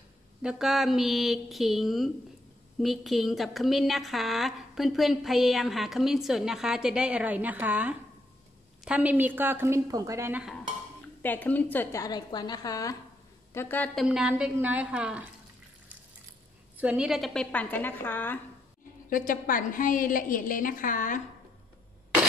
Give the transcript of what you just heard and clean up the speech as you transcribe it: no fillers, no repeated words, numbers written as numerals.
แล้วก็มีขิงกับขมิ้นนะคะ เพื่อนๆพยายามหาขมิ้นสดนะคะ จะได้อร่อยนะคะ ถ้าไม่มีก็ขมิ้นผงก็ได้นะคะ แต่ขมิ้นสดจะอร่อยกว่านะคะ แล้วก็เติมน้ำเล็กน้อยค่ะ ส่วนนี้เราจะไปปั่นกันนะคะ เราจะปั่นให้ละเอียดเลยนะคะ